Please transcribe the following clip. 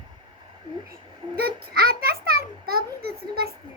Arkadaşlar babamın dutunu başlıyor.